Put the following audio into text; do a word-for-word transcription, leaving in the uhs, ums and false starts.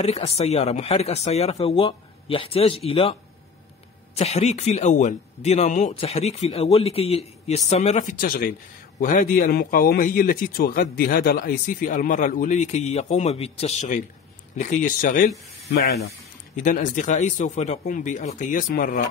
السيارة. محرك السيارة فهو يحتاج إلى تحريك في الأول، دينامو تحريك في الأول لكي يستمر في التشغيل، وهذه المقاومة هي التي تغذي هذا ال آي سي في المرة الأولى لكي يقوم بالتشغيل، لكي يشتغل معنا. إذا أصدقائي سوف نقوم بالقياس مرة.